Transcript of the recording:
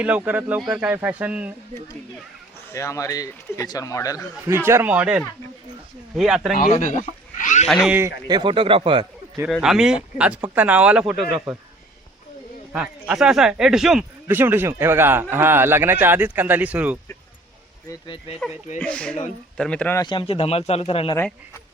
लवकरात लवकर काय फॅशन. हे हमारी future model. Future model ही अतरंगी आणि हे फोटोग्राफर. आम्ही आज फक्त नावाला फोटोग्राफर. हा, असं असं ए ढुशुम ढुशुम ढुशुम. हे बघा, हा लग्नाच्या आधीच कंदाली सुरू. तर मित्रांनो, अशी आमची धमाल चालूच राहणार आहे.